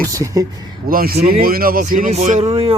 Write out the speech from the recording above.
Ulan şunun boyuna bak, şunun boyuna. Sarının.